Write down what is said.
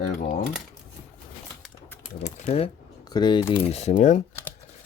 앨범 이렇게 grading 있으면.